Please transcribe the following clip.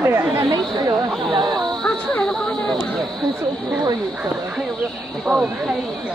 啊，出来了，很 sort of boring each other. 你帮我拍一下。